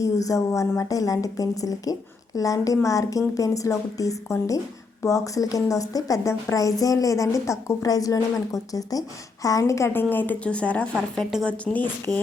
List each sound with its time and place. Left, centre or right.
0.0 s a woman's voice: left
9.9 s speech: left
10.4 s speech: centre